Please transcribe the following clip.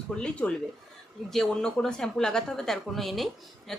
করলেই চলবে। যে অন্য কোনো শ্যাম্পু লাগাতে হবে তার কোনো এ নেই।